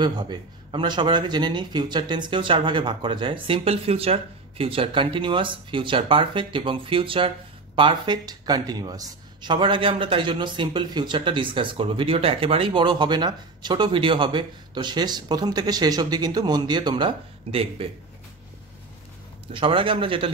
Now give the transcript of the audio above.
হবে। আমরা সবার আগে জেনে নিই, ফিউচার টেন্সকেও চার ভাগে ভাগ করা যায়: simple future, future continuous, future perfect এবং future perfect continuous. সবার আগে আমরা তাই জন্য সিম্পল ফিউচারটা ডিসকাস করবো। ভিডিওটা একেবারেই বড় হবে না, ছোট ভিডিও হবে। তো প্রথম থেকে শেষ অবধি কিন্তু মন দিয়ে তোমরা দেখবে। সবার আগে আমরা যেটা